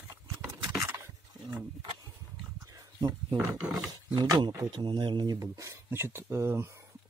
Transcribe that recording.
Ну, неудобно, поэтому, наверное, не буду. Значит,